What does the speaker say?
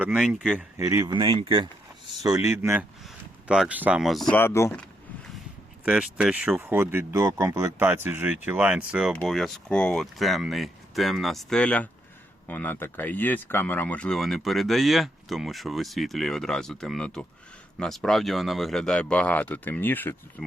Гарненьке, рівненьке, солідне. Так само ззаду. Теж те, що входить до комплектації GT Line, це обов'язково темна стеля. Вона така є. Камера, можливо, не передає, тому що висвітлює одразу темноту. Насправді вона виглядає багато темніше.